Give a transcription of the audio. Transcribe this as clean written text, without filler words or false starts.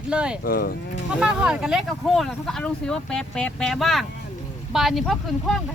เลย เออ เขามาหอดกันเล็กกับโค้งแล้วเขาก็เอาลงสีว่าแปะแปะแปะบ้าง บานนี้พอขึ้นโค้ง